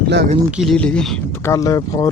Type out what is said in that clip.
लागण केलेली काल. फवार.